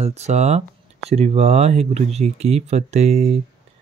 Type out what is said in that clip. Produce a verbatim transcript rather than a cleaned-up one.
खालसा, श्री वाहिगुरू जी की फतेह।